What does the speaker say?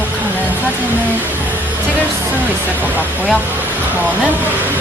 하는 사진을 찍을 수 있을 것 같고요. 저는.